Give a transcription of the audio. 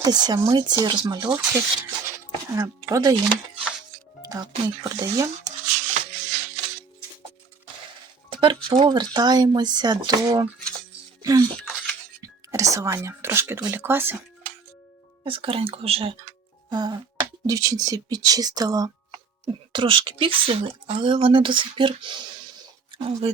Ми ці розмальовки продаємо. Так, ми їх продаємо. Тепер повертаємося до рисування. Трошки відволіклася. Я скоренько вже дівчинці підчистила трошки пікселі, але вони до сих пір.